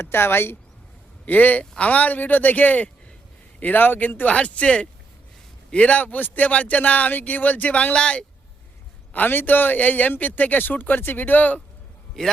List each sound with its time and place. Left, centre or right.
0.0 s speech: left
1.2 s speech: left
4.4 s speech: left
9.1 s speech: left
12.2 s a man's voice: centre